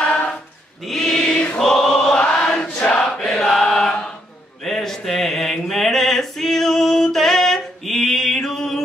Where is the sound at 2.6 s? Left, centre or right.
Left.